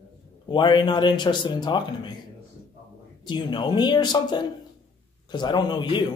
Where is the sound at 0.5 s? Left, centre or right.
Centre.